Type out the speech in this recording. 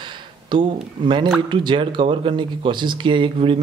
तो मैंने A to Z cover करने की कोशिश की है एक वीडियो में।